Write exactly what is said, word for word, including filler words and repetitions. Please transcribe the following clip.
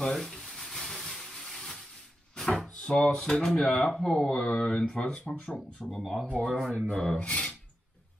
Ikke? Så selvom jeg er på øh, en førtidspension, som er meget højere end øh,